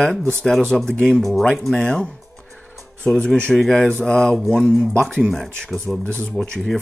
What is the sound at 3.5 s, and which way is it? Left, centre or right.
Speech, centre.